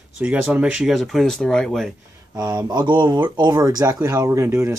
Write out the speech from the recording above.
So you guys want to make sure you guys are putting this the right way. I'll go over exactly how we're going to do it in a